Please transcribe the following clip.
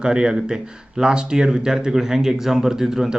ಆಗುತ್ತೆ. Last year ವಿದ್ಯಾರ್ಥಿಗಳು ಹೆಂಗೆ ಎಕ್ಸಾಮ್ ಬರೆದಿದ್ರು ಅಂತ.